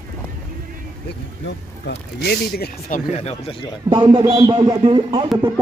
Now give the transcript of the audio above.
ये नहीं दिख सामने आना होता। Down the ground ball जाती है आउट।